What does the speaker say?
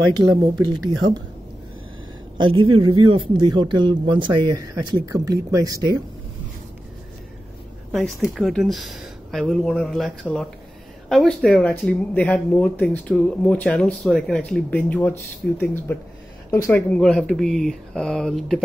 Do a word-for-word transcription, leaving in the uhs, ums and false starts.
Vyttila Mobility Hub. I'll give you a review of the hotel once I actually complete my stay. Nice thick curtains. I will want to relax a lot. I wish they were actually they had more things to more channels so I can actually binge watch few things, but looks like I'm gonna have to be uh, dependent.